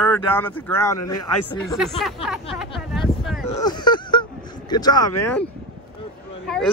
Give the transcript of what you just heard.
Down at the ground, and the ice is just. That's fun. Good job, man. How are you?